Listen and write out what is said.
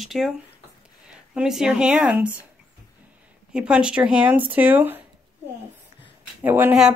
You? Let me see your hands. He punched your hands too? Yes. It wouldn't happen.